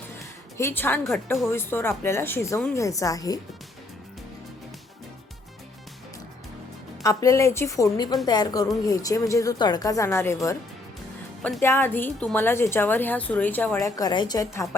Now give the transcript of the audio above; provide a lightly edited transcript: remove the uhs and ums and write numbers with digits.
हे छान घट्ट होईस्तोवर आपल्याला शिजवून घ्यायचं आहे. आपल्याला याची फोडणी पण तयार करून घ्यायची आहे, म्हणजे जो तडका जाणार आहे वर. पण त्याआधी तुम्हाला ज्याच्यावर ह्या सुरळीच्या वड्या करायच्या आहेत, थापायच्या.